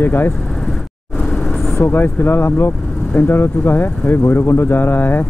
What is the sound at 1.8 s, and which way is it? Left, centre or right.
Speech, left.